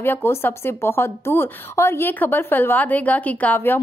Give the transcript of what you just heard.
को सबसे बहुत दूर और ये खबर फैलवा देगा कि काव्या।